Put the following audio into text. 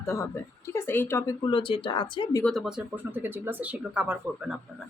হবে, ঠিক আছে? এই টপিকগুলো যেটা আছে, বিগত বছরের প্রশ্ন থেকে যেগুলো আছে, সেগুলো কভার করবেন আপনারা।